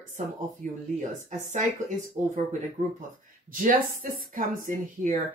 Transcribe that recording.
Some of you Leos. A cycle is over with a group of justice comes in here.